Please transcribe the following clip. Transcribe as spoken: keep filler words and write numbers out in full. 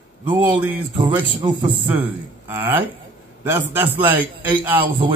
New Orleans Correctional Facility. All right? That's, that's like eight hours away.